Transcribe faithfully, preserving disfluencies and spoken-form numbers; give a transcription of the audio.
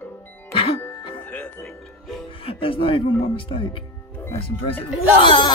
Perfect. There's not even one mistake. That's impressive.